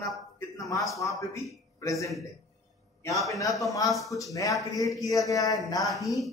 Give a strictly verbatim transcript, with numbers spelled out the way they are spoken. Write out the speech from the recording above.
कितना मास वहां पे भी प्रेजेंट है। यहाँ पे ना तो मास कुछ नया क्रिएट किया गया है, ना ही।